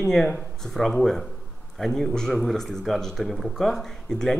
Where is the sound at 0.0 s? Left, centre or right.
Centre.